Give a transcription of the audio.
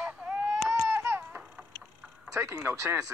Taking no chances.